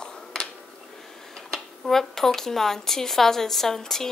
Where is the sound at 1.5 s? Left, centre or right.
Centre.